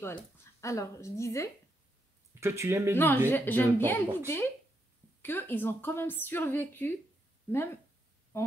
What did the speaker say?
Voilà. Alors, je disais que tu aimais Non, l'idée. J'aime bien l'idée qu'ils ont quand même survécu, même.